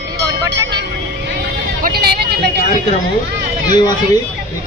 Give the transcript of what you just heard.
ఒకటి కొట్టండి, కొట్టి నైవేద్యం పెట్టండి. కార్యక్రమం జై వాసవి. ఈ.